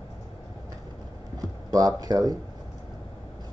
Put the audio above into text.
Bob Kelly.